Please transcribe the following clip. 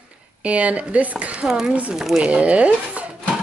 And this comes with